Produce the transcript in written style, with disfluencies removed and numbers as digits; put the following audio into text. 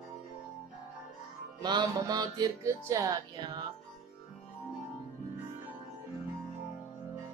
Mama did a good job, y'all.